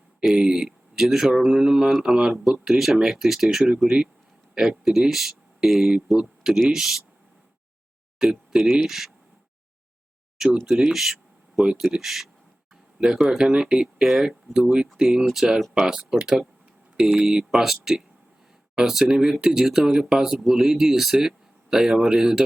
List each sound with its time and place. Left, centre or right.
0.3 s speech: centre
8.2 s speech: centre
10.3 s a sound: centre
10.7 s speech: centre
11.5 s speech: centre
16.0 s speech: centre
16.2 s speech: centre